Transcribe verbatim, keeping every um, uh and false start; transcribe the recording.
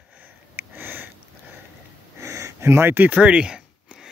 It might be pretty.